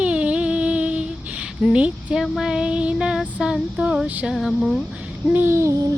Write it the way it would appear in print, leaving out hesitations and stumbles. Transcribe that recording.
నిత్యమైన సంతోషము.